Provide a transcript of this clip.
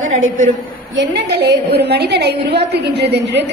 நடைபெறும். எண்ணங்களே ஒரு மனிதனை உருவாக்குகின்றது என்று.